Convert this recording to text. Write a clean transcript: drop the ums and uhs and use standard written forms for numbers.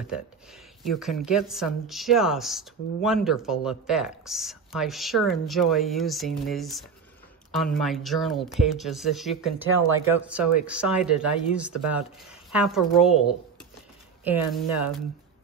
It. You can get some just wonderful effects. I sure enjoy using these on my journal pages. As you can tell, I got so excited. I used about half a roll. And